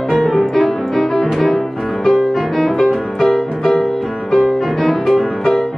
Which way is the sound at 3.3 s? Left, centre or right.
Centre.